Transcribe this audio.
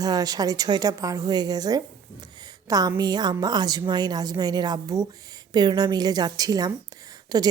6:30 পার হয়ে গেছে। তা আমি, আজমাইনের আব্বু, প্রেরণা মিলে যাচ্ছিলাম। তো।